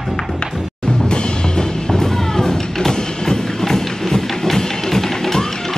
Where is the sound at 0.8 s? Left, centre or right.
Left.